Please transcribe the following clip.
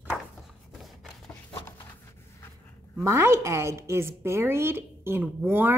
My egg is buried in warm